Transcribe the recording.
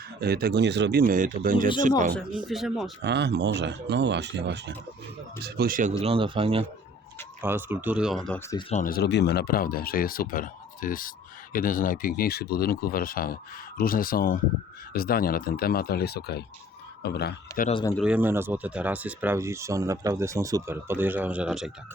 Tego nie zrobimy, to będzie Mówi, że przypał. może, mówi, że może. A, może. No właśnie, właśnie. Spójrzcie, jak wygląda fajnie Pałac Kultury, o, tak z tej strony. Zrobimy, naprawdę, że jest super. To jest jeden z najpiękniejszych budynków Warszawy. Różne są zdania na ten temat, ale jest okej. Dobra, teraz wędrujemy na Złote Tarasy, sprawdzić, czy one naprawdę są super. Podejrzewam, że raczej tak.